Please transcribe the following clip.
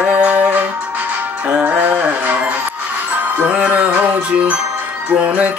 I wanna hold you, wanna.